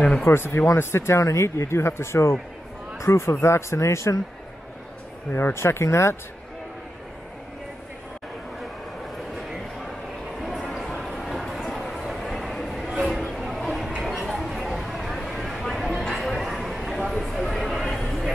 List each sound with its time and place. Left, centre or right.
0.2 s speech: left
5.3 s speech: left
10.7 s a sound: centre